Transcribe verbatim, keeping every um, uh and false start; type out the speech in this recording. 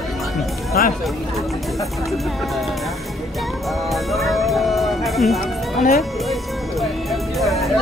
Ừ, hai. Ừ, ăn hết.